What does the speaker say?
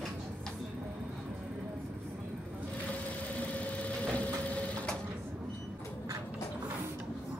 (no speech)